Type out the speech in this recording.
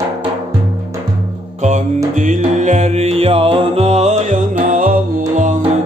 Kandiller yana yana Allah.